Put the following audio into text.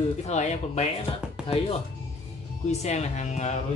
Từ cái thời em còn bé đã thấy rồi. Quy Sen là hàng.